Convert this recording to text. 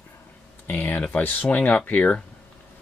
And if I swing up here,